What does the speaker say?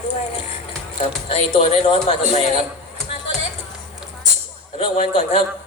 ด้วยนะคะ ครับไอตัวน้อยๆมาทำไมครับ มาตัวเล็ก รับรางวัลก่อนครับ